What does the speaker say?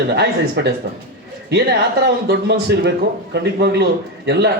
ಆಯ್ತು, ಇಸ್ಪೆಟೇಸ್ತಾನೆ. ಏನೇ ಆ ಥರ ಒಂದು ದೊಡ್ಡ ಮನಸ್ಸು ಇರಬೇಕು ಖಂಡಿತವಾಗ್ಲೂ ಎಲ್ಲ.